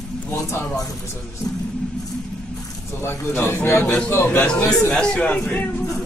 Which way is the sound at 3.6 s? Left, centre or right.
Left.